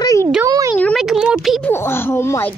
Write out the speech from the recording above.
What are you doing? You're making more people. Oh my.